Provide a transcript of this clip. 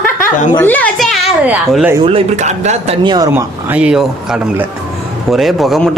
உள்ள வச்சே யாரு? உள்ள உள்ள இப்படி காட்டினா தண்ணியாக வருமா? ஐயோ, காட்ட முடியல. ஒரே புகை.